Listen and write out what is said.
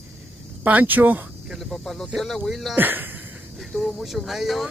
Pancho. Que le papaloteó la huila y tuvo mucho medio.